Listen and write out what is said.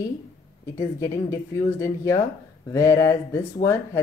It is getting diffused in here, whereas this one has